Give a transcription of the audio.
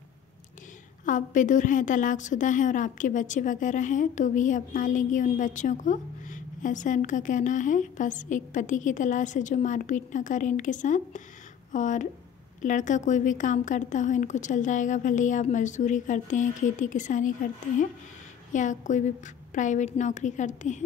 आप विधुर हैं, तलाकशुदा हैं और आपके बच्चे वगैरह हैं तो भी अपना लेंगी उन बच्चों को, ऐसा इनका कहना है। बस एक पति की तलाश है जो मारपीट ना करे इनके साथ, और लड़का कोई भी काम करता हो इनको चल जाएगा, भले ही आप मजदूरी करते हैं, खेती किसानी करते हैं या कोई भी प्राइवेट नौकरी करते हैं।